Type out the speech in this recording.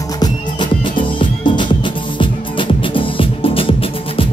(no speech)